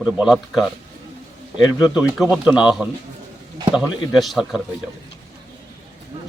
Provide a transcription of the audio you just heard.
বলাৎকার, এর বিরুদ্ধে ঐক্যবদ্ধ না হন, তাহলে এই দেশ ছারখার হয়ে যাবে।